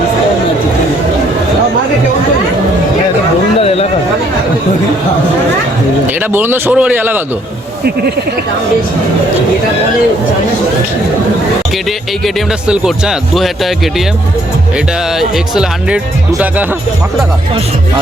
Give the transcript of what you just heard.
বরুণদার এলাকা। এটা বরুণদা সৌরবাড়ি এলাকা তো। এই কেটিএমটা সেল করছে, হ্যাঁ, 2000 টাকা কেটিএম। এটা এক্সেল 100 2 টাকা, 500 টাকা।